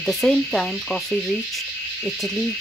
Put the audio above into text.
At the same time, coffee reached Italy,